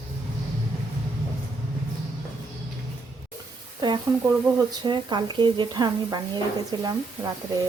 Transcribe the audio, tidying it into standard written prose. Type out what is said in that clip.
তো এখন করব হচ্ছে কালকে যেটা আমি বানিয়ে রেখেছিলাম রাত্রে।